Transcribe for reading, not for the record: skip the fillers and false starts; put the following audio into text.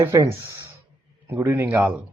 Hi friends, good evening all.